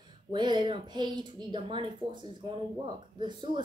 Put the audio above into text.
Where they're gonna pay to the demonic forces gonna work. The suicide.